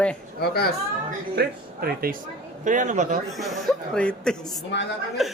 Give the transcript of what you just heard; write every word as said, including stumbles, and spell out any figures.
Okas. Pre, pre-taste. Pre, ano ba to? Pre-taste. Gumala ka na.